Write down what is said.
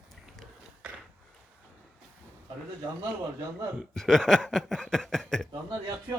Kalede canlar var, canlar. Canlar yatıyor.